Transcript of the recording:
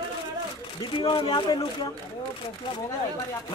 Deepika ma'am यहाँ पे look क्या?